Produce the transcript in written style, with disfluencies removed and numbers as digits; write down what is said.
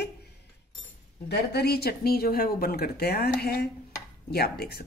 दरदरी चटनी जो है वो बनकर तैयार है, ये आप देख सकते।